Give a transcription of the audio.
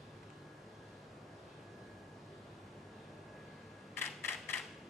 (no speech)